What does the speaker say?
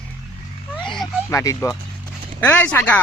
মাটিত বহ। এই চাগা।